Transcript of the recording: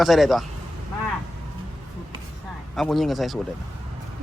ก็ใส่ได้ตัว บ้า สุดใช่ เอาผู้หญิงก็ใส่สูทได้